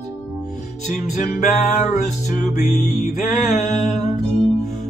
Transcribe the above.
Seems embarrassed to be there.